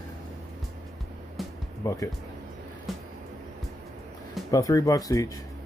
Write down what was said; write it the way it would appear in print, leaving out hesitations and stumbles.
Bucket. About $3 each.